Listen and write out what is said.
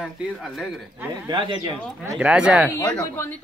Sentir alegre. Gracias, Jen. Gracias. Y es muy bonito.